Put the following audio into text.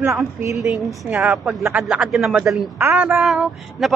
Lang ang feelings nga paglakad-lakad ka na madaling araw, na.